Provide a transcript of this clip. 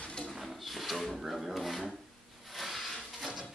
I'm going to switch over and grab the other one here.